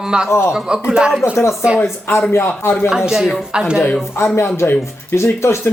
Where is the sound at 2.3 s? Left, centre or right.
Left.